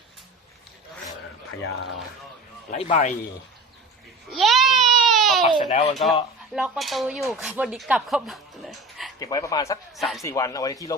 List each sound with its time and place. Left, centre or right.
2.6 s a man's voice: left
4.3 s baby cry: centre
5.5 s a man's voice: left
6.5 s speech: centre
9.1 s speech: centre
9.9 s a man's voice: centre
10.2 s speech: centre